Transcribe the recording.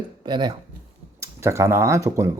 빼래요. 자, 가나 조건을.